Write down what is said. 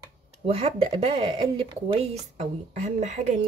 وهبدأ بقى اقلب كويس قوي. اهم حاجة ان